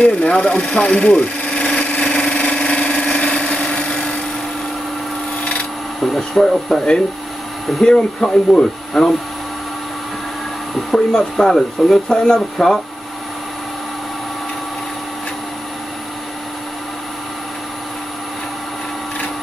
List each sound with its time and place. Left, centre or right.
0.0 s a sound: left
5.9 s speech: centre
7.8 s speech: centre
10.9 s speech: centre